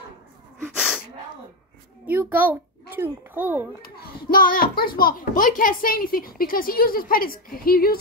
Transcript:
You go too tall. No. First of all, Bud can't say anything because he used his pet. He used.